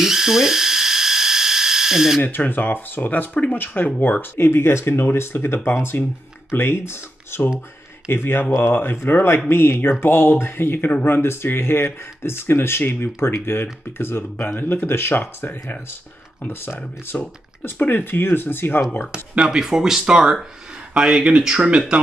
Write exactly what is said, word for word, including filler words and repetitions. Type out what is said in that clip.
To it, and then it turns off. So that's pretty much how it works. If you guys can notice, look at the bouncing blades. So if you have a, if you're like me and you're bald and you're gonna run this through your head, this is gonna shave you pretty good because of the balance. Look at the shocks that it has on the side of it. So let's put it to use and see how it works. Now, before we start, I'm gonna trim it down.